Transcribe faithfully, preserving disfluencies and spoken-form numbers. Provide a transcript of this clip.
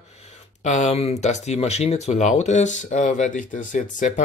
Ähm, dass die Maschine zu laut ist, äh, werde ich das jetzt separat.